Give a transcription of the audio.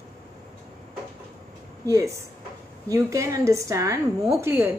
Yes, you can understand more clearly.